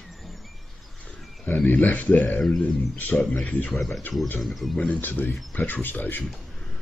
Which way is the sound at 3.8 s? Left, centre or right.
Centre.